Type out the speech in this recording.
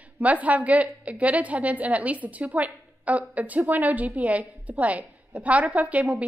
Must have good attendance and at least a 2.0 GPA to play. The Powderpuff game will be